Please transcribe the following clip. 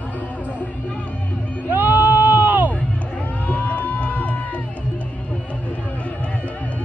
Yo.